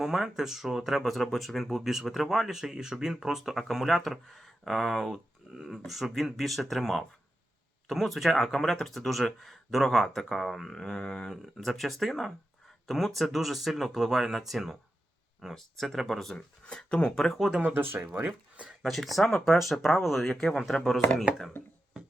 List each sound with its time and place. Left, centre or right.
0.0 s speech: centre
8.5 s speech: centre
16.6 s speech: centre
17.2 s speech: centre
17.6 s speech: right
18.8 s speech: centre
20.2 s speech: centre